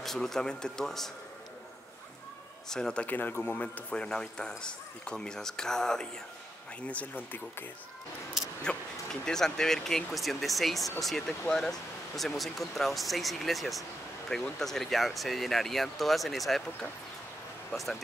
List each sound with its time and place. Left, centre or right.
0.0 s speech: centre
2.7 s speech: centre
6.9 s speech: left
8.6 s speech: centre